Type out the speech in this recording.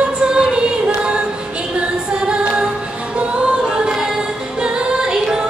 夏には今さら戻れないの。